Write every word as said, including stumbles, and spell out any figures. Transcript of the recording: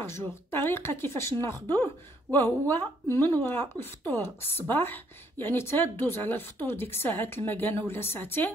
Jour. الطريقة كيفاش ناخذوه وهو من وراء الفطور الصباح، يعني تدوز على الفطور ديك ساعات المكانة ولا ساعتين.